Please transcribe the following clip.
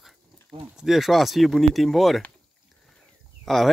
Você deixou as filhas bonitas embora? Ah,